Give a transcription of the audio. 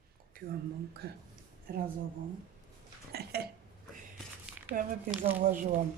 Kupiłam mąkę razową. Nawet nie zauważyłam.